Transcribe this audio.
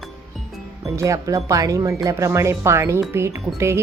म्हणजे आपलं पाणी म्हटल्याप्रमाणे पाणी, पीठ कुठेही.